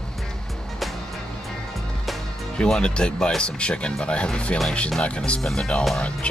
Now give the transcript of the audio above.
She wanted to buy some chicken, but I have a feeling she's not going to spend the dollar on chicken.